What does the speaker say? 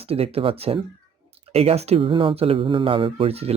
দেখতে পাচ্ছেন, এই গাছটি বিভিন্ন অঞ্চলে বিভিন্ন নামে পরিচিতি।